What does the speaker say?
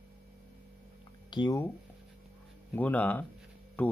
Q Guna 2।